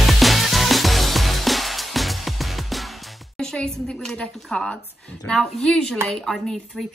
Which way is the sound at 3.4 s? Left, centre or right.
Centre.